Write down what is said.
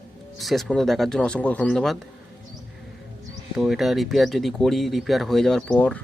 শেষ পর্যন্ত দেখার জন্য অসংখ্য ধন্যবাদ। তো এটা রিপেয়ার যদি করি, রিপেয়ার হয়ে যাওয়ার পর।